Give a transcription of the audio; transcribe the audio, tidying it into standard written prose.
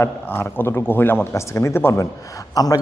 আর কতটুকু হইলে আমাদের কাছ থেকে নিতে পারবেন। আমরা।